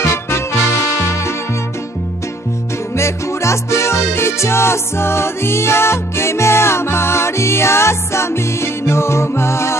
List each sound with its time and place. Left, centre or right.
0.0 s music: left
3.0 s music: left